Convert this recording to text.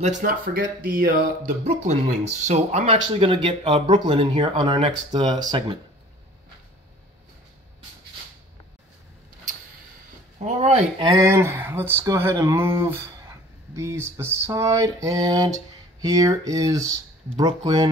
Let's not forget the Brooklyn wings. So I'm actually going to get Brooklyn in here on our next segment. All right, and let's go ahead and move these aside. And here is Brooklyn.